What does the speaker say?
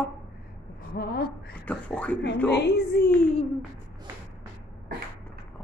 Wow. What the fuck have you done? Amazing.